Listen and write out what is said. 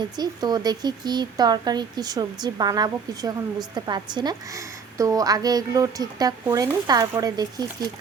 তো দেখি কি তরকারি কি সবজি বানাবো কিছু এখন বুঝতে পারছি না। তো আগে এগুলো ঠিকঠাক করে নিই, তারপরে দেখি কি।